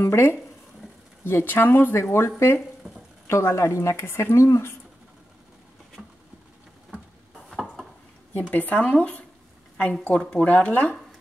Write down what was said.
Y echamos de golpe toda la harina que cernimos. Y empezamos a incorporarla.